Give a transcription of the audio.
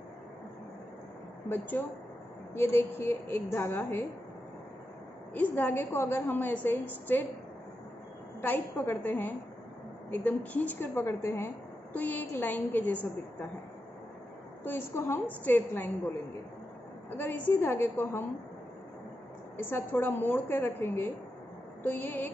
बच्चों, ये देखिए एक धागा है। इस धागे को अगर हम ऐसे स्ट्रेट टाइट पकड़ते हैं, एकदम खींच कर पकड़ते हैं, तो ये एक लाइन के जैसा दिखता है, तो इसको हम स्ट्रेट लाइन बोलेंगे। अगर इसी धागे को हम ऐसा थोड़ा मोड़ कर रखेंगे तो ये एक